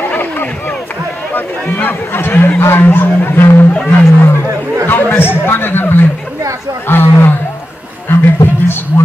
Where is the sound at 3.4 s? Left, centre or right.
Left.